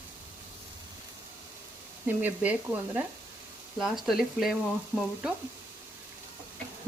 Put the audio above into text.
ನಿಮಗೆ ಬೇಕು ಅಂದರೆ ಲಾಸ್ಟಲ್ಲಿ ಫ್ಲೇಮ್ ಆಫ್ ಮಾಡಿಬಿಟ್ಟು.